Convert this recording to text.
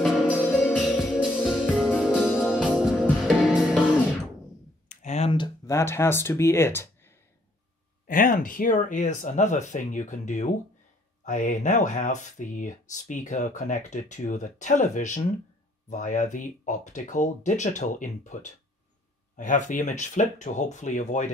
And that has to be it. And here is another thing you can do. I now have the speaker connected to the television via the optical digital input. I have the image flipped to hopefully avoid